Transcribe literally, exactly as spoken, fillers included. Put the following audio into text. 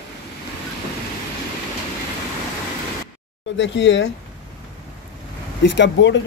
तो देखिए इसका बोर्ड।